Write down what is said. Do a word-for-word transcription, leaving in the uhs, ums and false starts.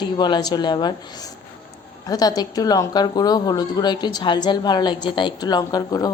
বলা চলে আবার। তো তাতে একটু লঙ্কার গুঁড়ো, হলুদ গুঁড়ো, একটু ঝাল ঝাল ভালো লাগছে, তাই একটু লঙ্কার গুঁড়ো।